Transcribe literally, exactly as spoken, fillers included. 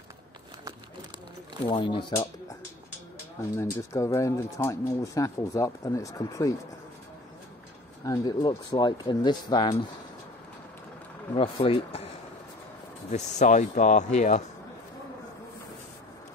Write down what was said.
Line it up and then just go round and tighten all the shackles up, and it's complete. And it looks like in this van, roughly this sidebar here.